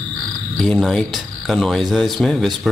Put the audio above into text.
ये नाइट का नॉइज़ है इसमें, विस्पर।